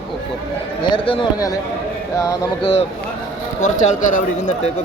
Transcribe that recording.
നേരത്തെ എന്ന് പറഞ്ഞാൽ നമുക്ക് കുറച്ച് ആൾക്കാർ അവിടെ ഇരുന്നിട്ട് ഇപ്പോൾ.